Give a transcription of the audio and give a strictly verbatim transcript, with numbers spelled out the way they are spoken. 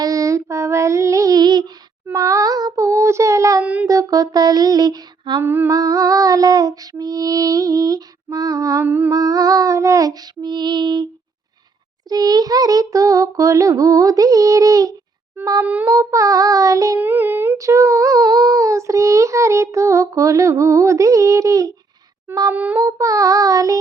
కల్పవల్లి మా పూజలందుకో తల్లి అమ్మా లక్ష్మీ, మా అమ్మా లక్ష్మీ. శ్రీహరితో కొలువుదీరి మమ్ము పాలించు, శ్రీహరితో కొలువుదీరి మమ్ము పాలి.